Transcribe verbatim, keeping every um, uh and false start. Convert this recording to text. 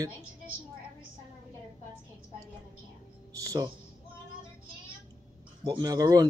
Lame tradition where every summer we get our butts kicked by the other camp. So, but me I go run.